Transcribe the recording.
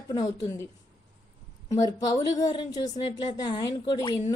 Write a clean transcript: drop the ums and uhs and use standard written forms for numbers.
అవుతుంది. మరి పౌలు గారిని చూసినట్లయితే ఆయన కూడా ఎన్నో.